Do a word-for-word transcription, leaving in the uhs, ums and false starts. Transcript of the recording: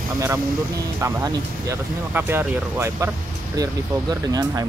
Kamera mundur nih tambahan nih. Di atas ini lengkap ya, rear wiper, rear defogger dengan high.